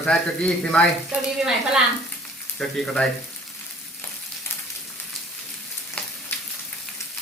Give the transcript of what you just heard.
ใช่โชคดีปีใหม่ โชคดีปีใหม่ฝรั่ง โชคดีคนไทย.